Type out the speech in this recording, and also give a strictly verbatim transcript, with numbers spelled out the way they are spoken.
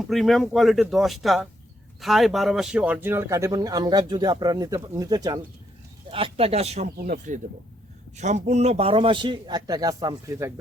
Premium কোয়ালিটির দশটা থাই বারো মাসি অরিজিনাল কাটিমন আম গাছ যদি আপনারা নিতে নিতে চান, একটা গাছ সম্পূর্ণ ফ্রি দেবো। সম্পূর্ণ বারো মাসই একটা গাছ আম ফ্রি থাকবে।